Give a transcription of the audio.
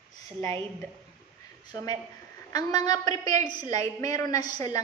Slide. So, ang mga prepared slide, meron na silang